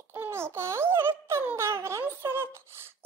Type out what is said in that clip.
Nima edi? Yuribman davrim surib.